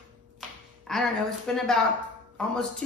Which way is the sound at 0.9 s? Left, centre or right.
Centre.